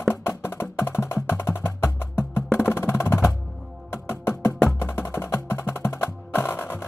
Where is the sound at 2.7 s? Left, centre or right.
Left.